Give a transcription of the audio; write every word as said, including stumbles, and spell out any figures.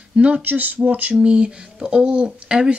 Not just watching me, but all everything.